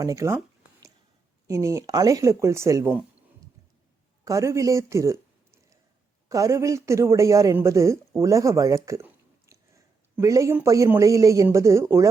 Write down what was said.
பண்ணிக்கலாம். இனி அலைகளுக்குள் செல்வோம். கருவிலே திரு. கருவில் திருவுடையார் என்பது உலக வழக்கு. விளையும் பயிர் முளையிலே என்பது.